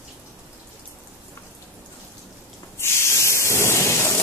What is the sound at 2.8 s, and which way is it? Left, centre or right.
Spray, left.